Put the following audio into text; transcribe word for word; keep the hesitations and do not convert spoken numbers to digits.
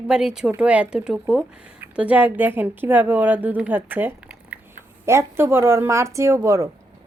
একবারই ছোট এতটুকু। তো যাই হোক, দেখেন কিভাবে ওরা দুধু খাচ্ছে, এত বড়, আর মার চেয়েও বড়।